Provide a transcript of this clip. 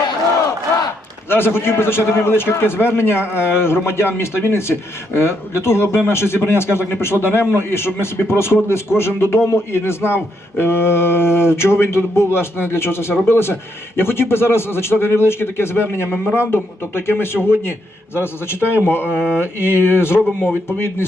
Зараз я хотів би зачитати невеличке таке звернення громадян міста Вінниці для того, аби наше зібрання, скажімо так, не прийшло даремно і щоб ми собі порозходились кожен додому і не знав, чого він тут був, власне, для чого це все робилося. Я хотів би зараз зачитати невеличке таке звернення, меморандум, тобто яке ми сьогодні зараз зачитаємо і зробимо відповідність.